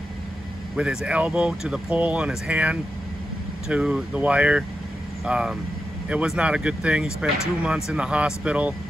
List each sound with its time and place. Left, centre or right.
0.7 s speech: centre